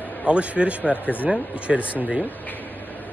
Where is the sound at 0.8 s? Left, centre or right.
Left.